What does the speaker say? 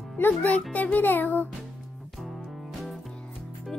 लोग देखते भी रहे हो।